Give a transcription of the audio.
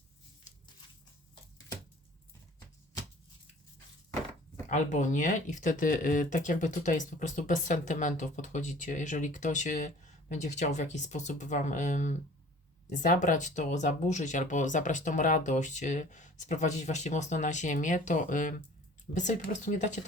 Albo nie i wtedy tak jakby tutaj jest po prostu bez sentymentów podchodzicie. Jeżeli ktoś będzie chciał w jakiś sposób Wam zabrać to, zaburzyć albo zabrać tą radość, sprowadzić właśnie mocno na ziemię, to wy sobie po prostu nie dacie.